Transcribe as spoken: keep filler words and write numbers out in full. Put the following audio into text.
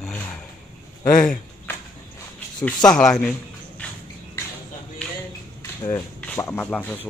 Eh, susah lah ini. Eh, Pak Mat langsung.